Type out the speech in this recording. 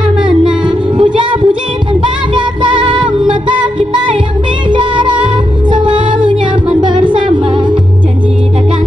Mana. Puja-puji tanpa kata, mata kita yang bicara, selalu nyaman bersama, janji takkan.